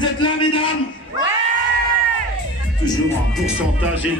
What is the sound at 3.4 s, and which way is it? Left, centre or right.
Speech, centre.